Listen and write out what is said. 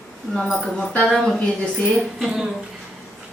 நமக்கு முட்டை தான் முக்கியம் ஜெசி.